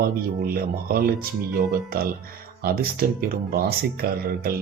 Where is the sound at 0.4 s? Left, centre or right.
Right.